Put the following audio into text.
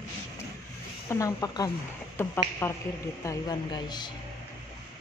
Penampakan tempat parkir di Taiwan, guys.